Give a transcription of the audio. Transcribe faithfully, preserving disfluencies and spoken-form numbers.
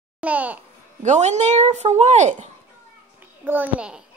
Go in there for what? Go in there.